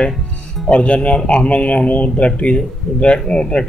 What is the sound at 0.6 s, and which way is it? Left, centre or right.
Speech, left.